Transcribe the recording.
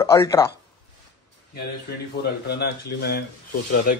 Ultra. यार S24 ultra ना actually मैं सोच रहा था।